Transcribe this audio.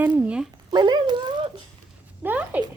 นอย่างเงี้ย ไม่แน่นหรอกได้